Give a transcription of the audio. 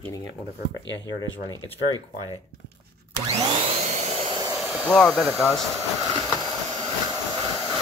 Getting it, whatever, but yeah, here it is running. It's very quiet. Blow out a bit of dust.